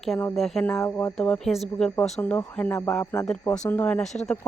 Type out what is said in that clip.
কেন দেখে না, অথবা ফেসবুকের পছন্দ হয় না বা আপনাদের পছন্দ হয় না, সেটা তো।